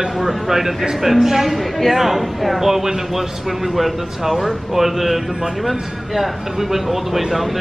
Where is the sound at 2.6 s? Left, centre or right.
Centre.